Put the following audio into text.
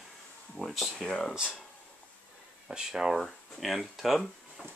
which has a shower and tub.